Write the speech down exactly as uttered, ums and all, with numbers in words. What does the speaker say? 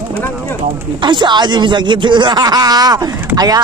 Asa aja bisa gitu. Aya.